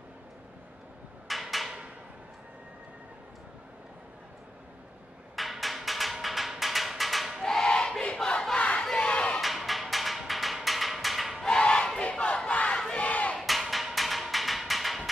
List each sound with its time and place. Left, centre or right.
1.2 s a sound: centre
5.3 s a sound: centre
7.4 s battle cry: centre
8.2 s crowd: centre
8.5 s crowd: left
9.4 s music: centre
11.4 s battle cry: centre; by 13.4 s left
13.4 s music: centre